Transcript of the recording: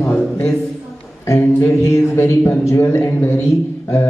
Always, and he is very punctual and very.